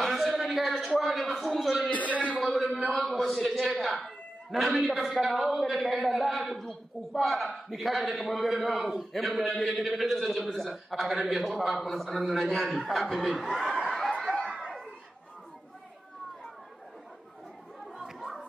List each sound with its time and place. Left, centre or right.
0.0 s a sound: centre
1.9 s a man's voice: left
2.4 s a man's voice: centre
3.7 s a sound: centre
4.7 s a man's voice: centre
14.2 s chatter: centre